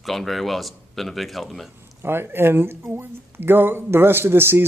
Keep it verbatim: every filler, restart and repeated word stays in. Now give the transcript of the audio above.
gone very well. It's been a big help to me. All right, and go the rest of the season.